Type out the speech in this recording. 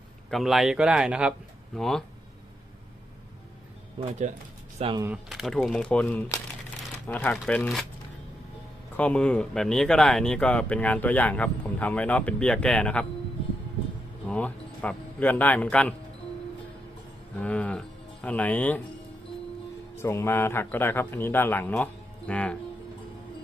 กำไลก็ได้นะครับเนาะ ว่าจะสั่งวัตถุมงคล มาถักเป็น ข้อมือแบบนี้ก็ได้อันนี้ก็เป็นงานตัวอย่างครับ ผมทำไว้เนาะเป็นเบี้ยแก้นะครับ อ๋อปรับเลื่อนได้เหมือนกัน อันไหน ส่งมาถักก็ได้ครับ อันนี้ด้านหลังเนาะนะ